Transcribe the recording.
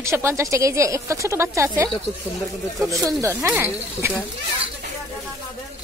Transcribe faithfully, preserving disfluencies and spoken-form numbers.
একশো পঞ্চাশ টাকা। এই যে একটা ছোট বাচ্চা আছে, খুব সুন্দর, খুব সুন্দর। হ্যাঁ।